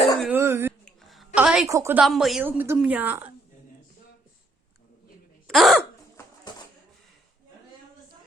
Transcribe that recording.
Ay, kokudan bayıldım ya. Ah!